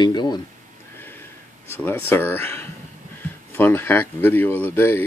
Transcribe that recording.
Going. So that's our fun hack video of the day.